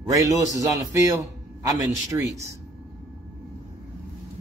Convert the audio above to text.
Ray Lewis is on the field. I'm in the streets.